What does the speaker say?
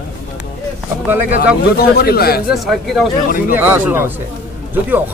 আপোনালোকে যাওক, য'ত য'ত কেবিনেট হৈছে, চাৰ্কিট হাউচটো ধুনীয়াকৈ বনোৱা হৈছে। যদি।